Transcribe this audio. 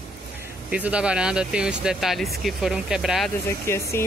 Piso da varanda tem os detalhes que foram quebrados aqui assim,